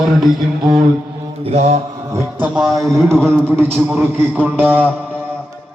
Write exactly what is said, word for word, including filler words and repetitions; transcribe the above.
അടിക്കുമ്പോൾ ഇതാ വ്യക്തമായ ലീഡുകൾ പിടിച്ചു മുറുക്കിക്കൊണ്ട്.